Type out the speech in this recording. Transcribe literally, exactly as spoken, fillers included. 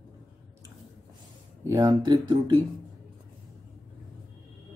यांत्रिक त्रुटि।